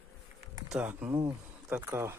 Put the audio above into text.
Так, ну така.